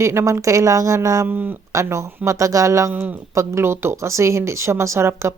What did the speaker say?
Hindi naman kailangan na matagalang pagluto kasi hindi siya masarap.